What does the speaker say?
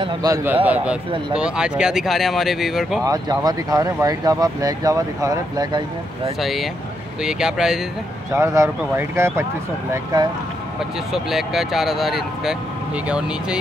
बस बस बस बस। तो आज क्या दिखा रहे हैं हमारे व्यूअर को? आज जावा दिखा रहे हैं, white Java, black जावा दिखा रहे हैं, ब्लैक आई में। सही है। तो ये क्या प्राइस है? 4000 रुपये वाइट का है, 2500 ब्लैक का है। 2500 ब्लैक का है, 4000 इसका है। ठीक है। और नीचे?